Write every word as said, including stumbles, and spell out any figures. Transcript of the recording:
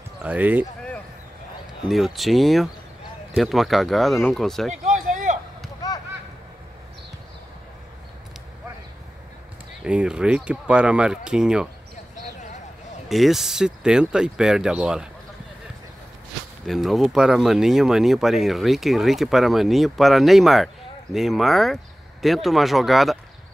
Aí, Niltinho tenta uma cagada, não consegue. Henrique para Marquinho. Esse tenta e perde a bola. De novo para Maninho, Maninho para Henrique, Henrique para Maninho, para Neymar. Neymar tenta uma jogada.